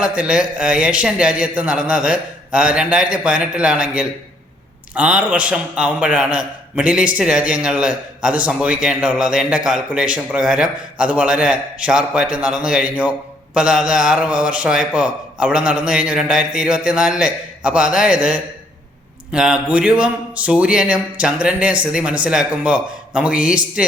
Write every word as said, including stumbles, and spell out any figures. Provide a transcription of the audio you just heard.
കേരളത്തിൽ ഏഷ്യൻ രാജ്യത്ത് നടന്നത് രണ്ടായിരത്തി പതിനെട്ടിലാണെങ്കിൽ ആറ് വർഷം ആവുമ്പോഴാണ് മിഡിൽ ഈസ്റ്റ് രാജ്യങ്ങളിൽ അത് സംഭവിക്കേണ്ടതുള്ളത്. എന്റെ കാൽക്കുലേഷൻ പ്രകാരം അത് വളരെ ഷാർപ്പായിട്ട് നടന്നു കഴിഞ്ഞു. ഇപ്പോൾ അത് അത് ആറ് വർഷമായപ്പോൾ അവിടെ നടന്നു കഴിഞ്ഞു രണ്ടായിരത്തി ഇരുപത്തി നാലില്. അപ്പോൾ അതായത് ഗുരുവും സൂര്യനും ചന്ദ്രന്റെയും സ്ഥിതി മനസ്സിലാക്കുമ്പോൾ നമുക്ക് ഈസ്റ്റ്.